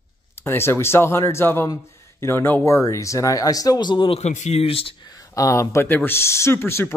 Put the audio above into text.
And they said, we sell hundreds of them, you know, no worries. And I still was a little confused, but they were super, super